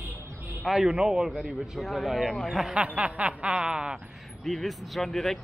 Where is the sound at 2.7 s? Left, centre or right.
Right.